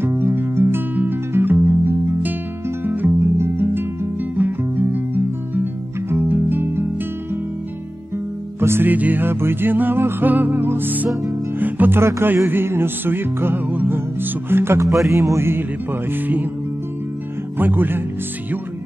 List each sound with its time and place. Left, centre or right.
0.0 s music: right
8.5 s music: right
8.9 s music: right
12.0 s music: right
16.1 s music: right
17.6 s music: right